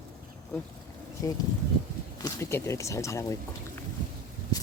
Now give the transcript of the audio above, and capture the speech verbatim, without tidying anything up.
꿀, 세 개. 잎들깨도 이렇게 잘 자라고 있고.